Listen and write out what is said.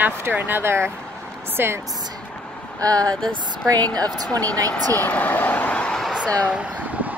After another since the spring of 2019. So.